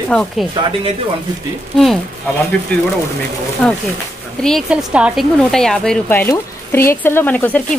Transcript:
Starting అయితే 150. ఆ 150 కూడా ఒకటి మీకు. 3XL starting 150 రూపాయలు. 3XL లో మనకు వచ్చరికి.